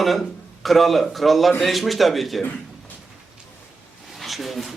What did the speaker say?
Kralı, krallar değişmiş tabii ki.